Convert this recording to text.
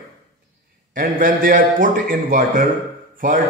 And when they are put in water for